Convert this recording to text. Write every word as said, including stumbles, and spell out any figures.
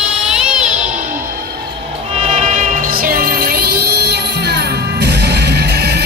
శరణమయ్యప్ప.